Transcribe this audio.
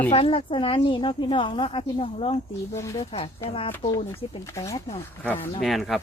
ฝันลักษณะนี้เนาะพี่น้องเนาะอ่ะพี่น้องลองตีเบิ่งเด้อค่ะ แต่ว่าปูนี่สิเป็นแปดเนาะครับ อาจารย์เนาะ แม่นครับ